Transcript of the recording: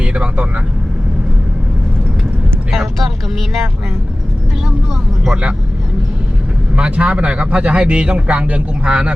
มีแต่บางต้นนะ นี่ครับ บางต้นก็มีนาคนะ มันเริ่มร่วงหมด หมดแล้ว แถวนี้ มาช้าไปหน่อยครับ ถ้าจะให้ดีต้องกลางเดือนกุมภานะ